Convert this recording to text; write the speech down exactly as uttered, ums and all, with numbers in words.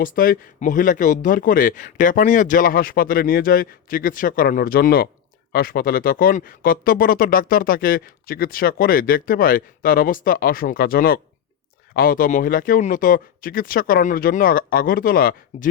অবস্থায় মহিলাকে উদ্ধার করে টেপানিয়া জেলা হাসপাতালে নিয়ে যায় চিকিৎসা করানোর জন্য। হাসপাতালে তখন কর্তব্যরত ডাক্তার তাকে চিকিৎসা করে দেখতে পায় তার অবস্থা আশঙ্কাজনক। আহত মহিলাকে উন্নত চিকিৎসা করানোর জন্য আগরতলা।